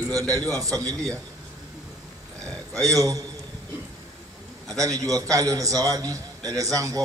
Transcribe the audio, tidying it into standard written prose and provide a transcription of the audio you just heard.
Iliyoandaliwa na familia. Kwa hiyo nadhani jua kali na zawadi dada zangu.